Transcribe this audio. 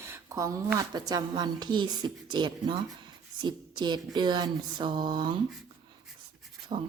ของงวดประจำวันที่ 17 เนาะ17 เดือน 2